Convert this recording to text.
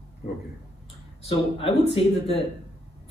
Okay. So I would say that the